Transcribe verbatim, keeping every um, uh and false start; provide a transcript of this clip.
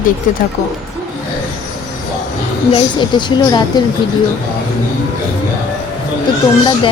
দেখতে থাকো। গাইস, এটা ছিল রাতের ভিডিও, তো তোমরা।